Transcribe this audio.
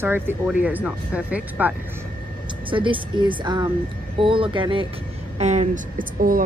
Sorry if the audio is not perfect, but so this is all organic and it's all